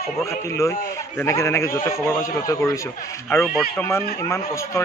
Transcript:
খবৰ খাতি লৈ যেনেকৈ যেনেকৈ য'তে খবৰ পাইছোঁ ত'তে কৰিছোঁ। আৰু বৰ্তমান ইমান কষ্টৰে।